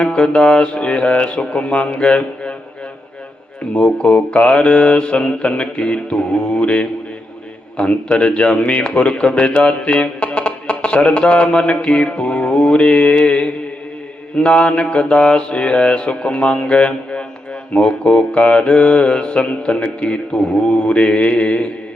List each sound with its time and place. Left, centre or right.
0.0 s a man's voice: left
3.6 s a man's voice: left